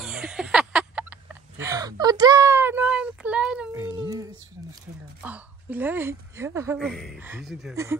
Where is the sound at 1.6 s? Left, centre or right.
Centre.